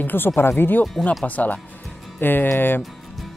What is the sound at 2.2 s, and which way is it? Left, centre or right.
Speech, left.